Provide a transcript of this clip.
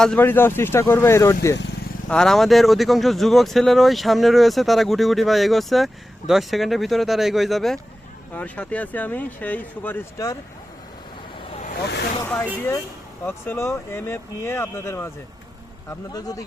রাজবাড়ি যাওয়ার চেষ্টা করবে এই রোড দিয়ে। আর আমাদের অধিকাংশ যুবক ছেলেরই সামনে রয়েছে, তারা গুটি গুটি পায়ে এগোচ্ছে। 10 সেকেন্ডের ভিতরে তারা এগোয় যাবে। আর সাথে আছি আমি সেই সুপারস্টার অক্সেলো পাই দিয়ে, অক্সেলো MF নিয়ে আপনাদের মাঝে। আপনাদের যদি